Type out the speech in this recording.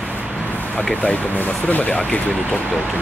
開けたいと思います。それまで開けずに取っておきます。